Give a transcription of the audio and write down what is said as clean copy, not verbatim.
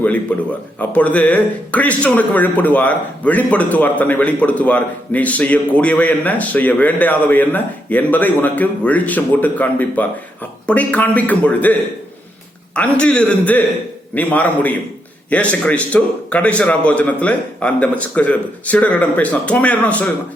வெளிப்படுவார். அப்பொழுது கிறிஸ்து உனக்கு வெளிப்படுவார், தன்னை வெளிப்படுத்துவார். நீ செய்யக்கூடியவை என்ன, செய்ய வேண்டாதவை என்ன என்பதை உனக்கு வெளிச்சம் போட்டு காண்பிப்பார். அப்படி காண்பிக்கும் பொழுது அன்றிலிருந்து நீ மாற முடியும். இயேசு கிறிஸ்து கடைசி ராபோஜனத்துல அந்த சீடர்களிடம் பேசினார். தோமையாரிடம்.